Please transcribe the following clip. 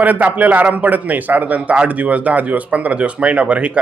पर्यंत आपल्याला आराम पडत नाही, साधारणतः 8 दिवस, 10 दिवस, 15 दिवस, महिनाभर हे.